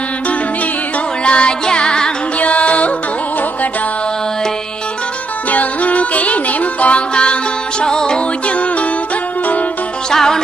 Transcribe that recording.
Yêu là gian dở của cả đời, những kỷ niệm còn hằn sâu chứng tích. Sao.